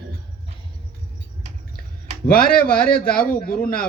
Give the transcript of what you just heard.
વારે વારે જાવું ગુરુના.